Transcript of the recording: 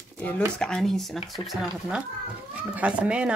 Looska caanihiisa inaan ka suubsanaa rabnaa. Marka waxaa sameynaa.